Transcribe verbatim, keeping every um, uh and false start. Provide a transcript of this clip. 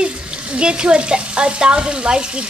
Get to a, th- a thousand likes.